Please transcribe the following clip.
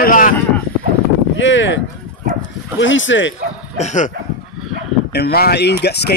Yeah. What he said. And Ron E got skate.